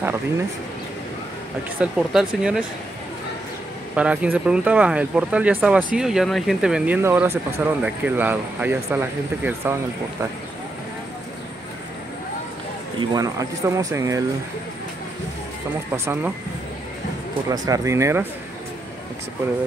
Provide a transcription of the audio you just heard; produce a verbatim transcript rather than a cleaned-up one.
Jardines. Aquí está el portal, señores. Para quien se preguntaba, el portal ya está vacío, ya no hay gente vendiendo, ahora se pasaron de aquel lado. Allá está la gente que estaba en el portal. Y bueno, aquí estamos en el... Estamos pasando por las jardineras. Aquí se puede ver.